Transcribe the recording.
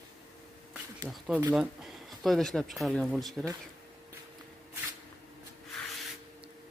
O'sha Xitoy bilan Xitoyda ishlab chiqarilgan bo'lishi kerak.